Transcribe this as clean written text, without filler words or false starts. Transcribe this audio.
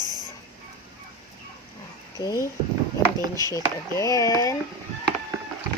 Okay, and then shake again.